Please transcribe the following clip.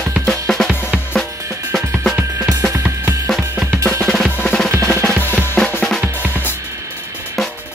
(no speech)